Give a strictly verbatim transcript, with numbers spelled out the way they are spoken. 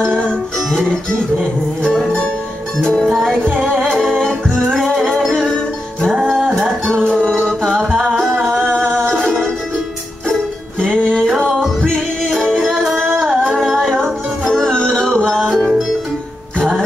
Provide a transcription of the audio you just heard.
駅で迎えてくれるママとパパ、手を振りながら呼ぶのは。